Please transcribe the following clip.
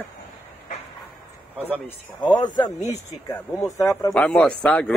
Rosa Mística. Rosa Mística. Vou mostrar para você. Vai mostrar.